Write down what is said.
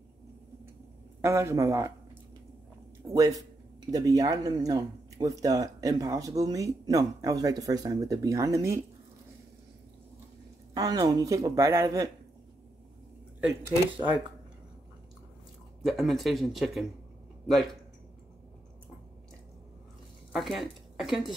I like them a lot. With the Beyond the, no, with the Impossible meat. No, I was right the first time. With the Beyond the Meat. I don't know, when you take a bite out of it, it tastes like the imitation chicken. Like, I can't.